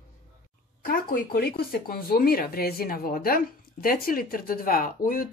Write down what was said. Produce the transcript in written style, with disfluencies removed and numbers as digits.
Kako i koliko se konzumira brezina voda? Decilitar do 2 ujutru.